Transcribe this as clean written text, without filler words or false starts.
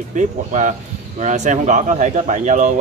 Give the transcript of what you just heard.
Trực tiếp hoặc là xem không rõ có thể kết bạn Zalo.